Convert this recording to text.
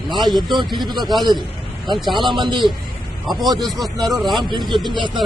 నా యుద్ధం టీడీపీతో కాదు ఇది. కానీ చాలా మంది అపోహ తీసుకొస్తున్నారు, రామ్ టీడీపీ యుద్ధం చేస్తున్నారు.